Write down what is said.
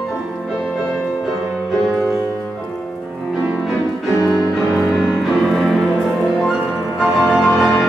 (no speech)